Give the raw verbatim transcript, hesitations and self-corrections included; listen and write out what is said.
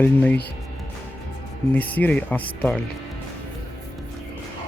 Не сірий, а сталь.